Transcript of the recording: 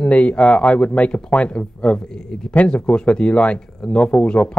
I would make a point of, it depends, of course, whether you like novels or